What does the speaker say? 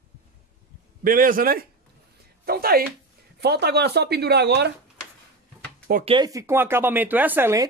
Beleza, né? Então tá aí. Falta agora só pendurar agora. Ok? Ficou um acabamento excelente.